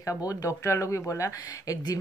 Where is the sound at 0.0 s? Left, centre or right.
Left.